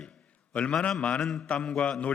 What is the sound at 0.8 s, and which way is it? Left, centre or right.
Speech, centre.